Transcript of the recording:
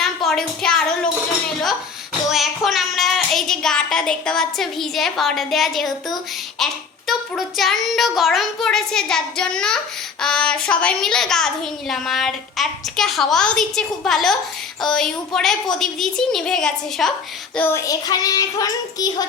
পরে উঠে আরও লোকজন এলো। তো এখন আমরা এই যে গাটা দেখতে পাচ্ছ ভিজে পাউডার দেওয়া, যেহেতু এত প্রচণ্ড গরম পড়েছে যার জন্য সবাই মিলে গা ধুয়ে নিলাম। আর আজকে হাওয়াও দিচ্ছে খুব ভালো, ওই উপরে প্রদীপ দিয়েছি, নিভে গেছে সব। তো এখানে এখন কি হচ্ছে?